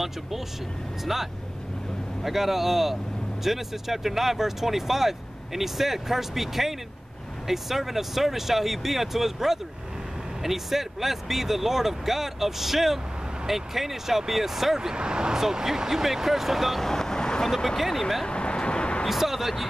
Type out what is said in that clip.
Bunch of bullshit. It's not. I got a Genesis chapter 9 verse 25, and he said, "Cursed be Canaan, a servant of servants shall he be unto his brethren." And he said, "Blessed be the Lord of God of Shem, and Canaan shall be his servant." So you've been cursed from the beginning, man. You saw the